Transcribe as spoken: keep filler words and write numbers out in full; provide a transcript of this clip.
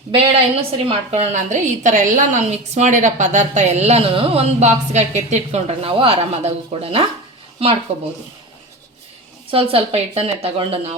ಬೇಡ, ಇನ್ನೂ ಸರಿ ಮಾಡ್ಕೊಳ್ಳೋಣ ಅಂದರೆ ಈ ಥರ ಎಲ್ಲ ನಾನು ಮಿಕ್ಸ್ ಮಾಡಿರೋ ಪದಾರ್ಥ ಎಲ್ಲನೂ ಒಂದು ಬಾಕ್ಸ್ಗೆ ಕೆತ್ತಿಟ್ಕೊಂಡ್ರೆ ನಾವು ಆರಾಮಾದಾಗೂ ಕೂಡ ಮಾಡ್ಕೋಬೋದು. ಸ್ವಲ್ಪ ಸ್ವಲ್ಪ ಹಿಟ್ಟನ್ನೇ ತಗೊಂಡು ನಾವು.